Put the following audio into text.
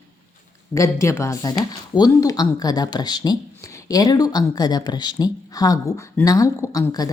ಗದ್ಯ ಭಾಗದ 1 ಅಂಕದ ಪ್ರಶ್ನೆ, 2 ಅಂಕದ ಪ್ರಶ್ನೆ ಹಾಗೂ 4 ಅಂಕದ.